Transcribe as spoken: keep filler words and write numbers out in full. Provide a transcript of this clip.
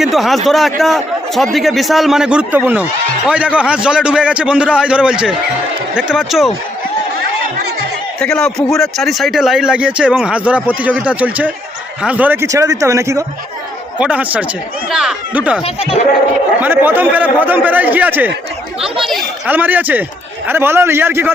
কিন্তু হাঁস ধরা একটা সব দিকে বিশাল মানে গুরুত্বপূর্ণ। ওই দেখো হাঁস জলে ডুবে গেছে বন্ধুরা, ওই ধরে বলছে, দেখতে পাচ্ছ? দেখে নাও, পুকুরের চারি সাইডে লাইট লাগিয়েছে এবং হাঁস ধরা প্রতিযোগিতা চলছে। হাঁস ধরে কি ছেড়ে দিতে হবে নাকি গো? কটা হাঁস ছাড়ছে? দুটা। মানে প্রথম পেরা প্রথম প্রাইজ কি আছে? আলমারি আছে। আরে বলো, ইয়ার কি।